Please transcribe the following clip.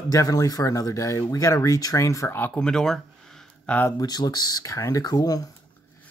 Definitely for another day. We got to retrain for Aquamador, which looks kind of cool.